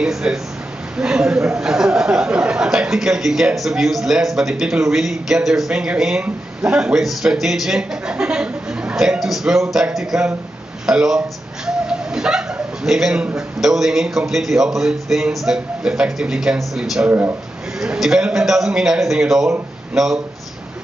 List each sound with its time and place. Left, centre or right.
0.0 s a man's voice: centre
7.0 s speech: centre
17.1 s a man's voice: right
17.7 s a man's voice: centre